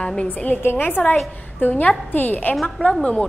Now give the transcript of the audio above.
Mình sẽ liệt kê ngay sau đây. Thứ nhất thì em Max Plus 11.